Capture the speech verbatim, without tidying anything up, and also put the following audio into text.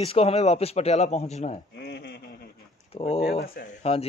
इसको हमें वापस पटियाला पहुंचना है। तो हाँ जी।